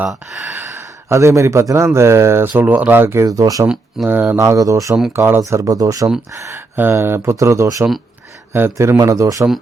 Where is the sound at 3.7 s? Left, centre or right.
Centre.